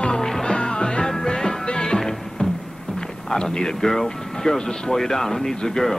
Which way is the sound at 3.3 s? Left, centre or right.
Centre.